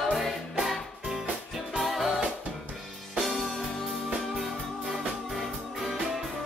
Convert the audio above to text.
Going back to my old school.